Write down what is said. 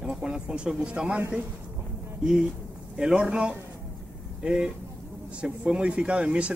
Se llama Juan Alfonso de Bustamante, y el horno se fue modificado en